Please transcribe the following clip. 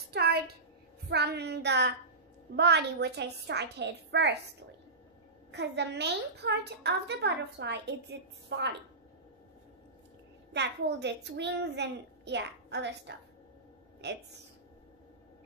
Start from the body, which I started firstly, because the main part of the butterfly is its body that holds its wings and, yeah, other stuff. It's